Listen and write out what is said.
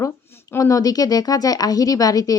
অন্যদিকে দেখা যায় আহিরি বাড়িতে।